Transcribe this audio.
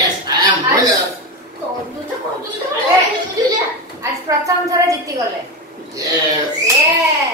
Yes, I am winner. ଆଜ ପ୍ରଥମ ଥର ଜିତିଗଲେ। Yes.